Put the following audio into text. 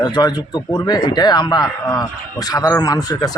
জয়যুক্ত করবে, এটাই আমরা সাধারণ মানুষের কাছে।